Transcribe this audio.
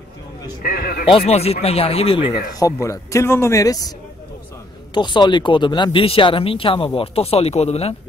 Oz-moz yetmaganiga berilaveradi. Xo'p bo'ladi. Telefon nomeringiz? 90lik kodi bilan 5,5 ming kami bor. 90lik kodi bilan.